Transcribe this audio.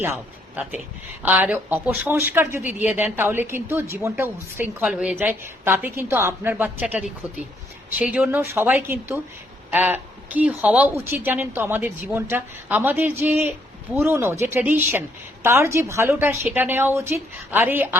লাভ তাতে? আর অপসংস্কার যদি দিয়ে দেন তাহলে কিন্তু জীবনটা উচ্ছৃঙ্খল হয়ে যায়, তাতে কিন্তু আপনার বাচ্চাটারই ক্ষতি। সেই জন্য সবাই কিন্তু কি হওয়া উচিত জানেন তো, আমাদের জীবনটা, আমাদের যে পুরনো যে ট্রেডিশন, তার যে ভালোটা সেটা নেওয়া উচিত। আর এই